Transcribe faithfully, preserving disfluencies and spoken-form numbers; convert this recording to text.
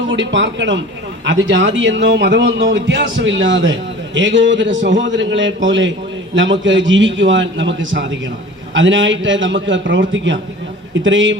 കൂടി പാർക്കണം. അത് ജാതിയെന്നോ മതമെന്നോ വ്യത്യാസമില്ലാതെ ഏകോദര സഹോദരങ്ങളെ പോലെ നമുക്ക് ജീവിക്കുവാൻ നമുക്ക് സാധിക്കണം. അതിനായിട്ട് നമുക്ക് പ്രവർത്തിക്കാം. ഇത്രയും.